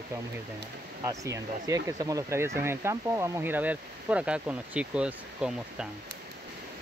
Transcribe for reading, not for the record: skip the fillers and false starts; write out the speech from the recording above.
Que vamos a ir haciendo. Así es que somos los traviesos en el campo. Vamos a ir a ver por acá con los chicos cómo están.